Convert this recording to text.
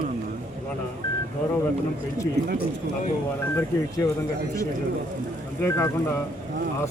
వాళ్ళ గౌరవ వేతనం పెంచి అప్పుడు వారందరికీ ఇచ్చే విధంగా కృషి చేశారు. అంతేకాకుండా ఆ